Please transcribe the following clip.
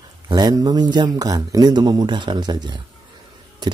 Lend meminjamkan. Ini untuk memudahkan saja. Jadi